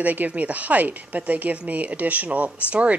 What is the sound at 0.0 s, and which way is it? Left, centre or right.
Speech, right.